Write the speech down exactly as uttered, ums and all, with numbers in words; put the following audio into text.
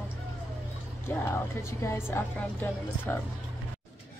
Yeah, I'll catch you guys after I'm done in the tub.